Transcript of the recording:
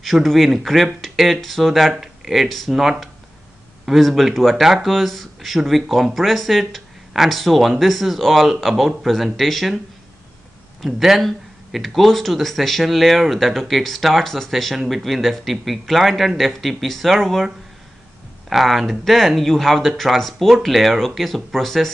Should we encrypt it so that it's not visible to attackers? Should we compress it? And so on. This is all about presentation. Then it goes to the session layer, that okay, it starts a session between the FTP client and the FTP server. And then you have the transport layer. Okay, so process